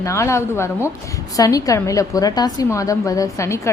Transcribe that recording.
4வது வாரமும் சனிக்கிழமையில புரட்டாசி மாதம் வர சனிக்கிழமை.